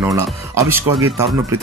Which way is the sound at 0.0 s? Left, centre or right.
Centre.